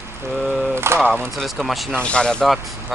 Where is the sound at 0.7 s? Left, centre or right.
Right.